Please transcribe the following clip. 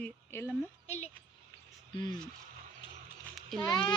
ಎಲ್ಲಮ್ಮ? ಇಲ್ಲಿ. ಇಲ್ಲೊಂದು.